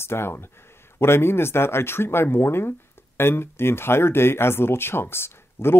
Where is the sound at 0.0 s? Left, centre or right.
Left.